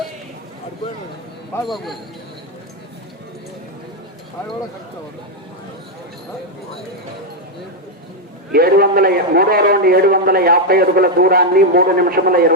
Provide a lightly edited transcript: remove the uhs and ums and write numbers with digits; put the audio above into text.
700 మూడో రౌండ్ 750 అడుగుల దూరాన్ని 3 నిమిషముల.